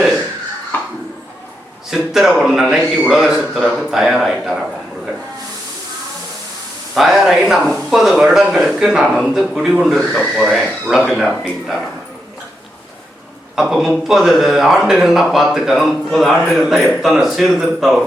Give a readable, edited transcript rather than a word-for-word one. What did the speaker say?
சித்திரை 1 அன்னைக்கு உலக சித்திரவுக்கு தயாராகிட்டார் முருகன். தயாராகி நான் 30 வருடங்களுக்கு நான் வந்து குடிகொண்டு இருக்க போறேன் உலகில் அப்படின்ட்டார். அப்போ 30 ஆண்டுகள்னா பார்த்துக்கணும், 30 ஆண்டுகள்ல எத்தனை சீர்திருத்தம் அவர்.